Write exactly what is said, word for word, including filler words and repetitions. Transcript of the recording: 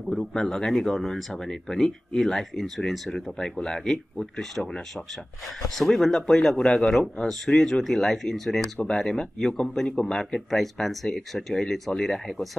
रूपमा लगानी गर्नुहुन्छ भने पनि यी लाइफ इन्सुरेन्सहरू तपाईँको लागि उत्कृष्ट हुन सक्छ। सबैभन्दा पहिला कुरा गरौँ सूर्यज्योति लाइफ इन्सुरेन्सको बारेमा। यो कम्पनीको मार्केट प्राइस पाँच सय एकसट्ठी अहिले चलिरहेको छ।